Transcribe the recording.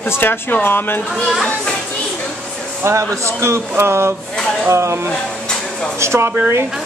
Pistachio almond. I'll have a scoop of strawberry.